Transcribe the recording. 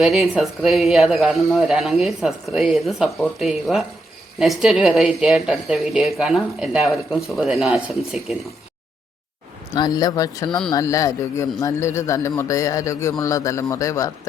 ഇതുവരെയും സബ്സ്ക്രൈബ് ചെയ്യാതെ കാണുന്നവരാണെങ്കിൽ സബ്സ്ക്രൈബ് ചെയ്ത് സപ്പോർട്ട് ചെയ്യുക. നെക്സ്റ്റ് ഒരു വെറൈറ്റി ആയിട്ട് അടുത്ത വീഡിയോ കാണാം. എല്ലാവർക്കും ശുഭദിനം ആശംസിക്കുന്നു. നല്ല ഭക്ഷണം, നല്ല ആരോഗ്യം, നല്ലൊരു തലമുറയെ, ആരോഗ്യമുള്ള തലമുറയെ വാർത്തെടുക്കാം.